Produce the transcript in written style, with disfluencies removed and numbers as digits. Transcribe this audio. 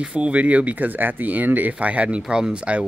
Full video because at the end, if I had any problems, I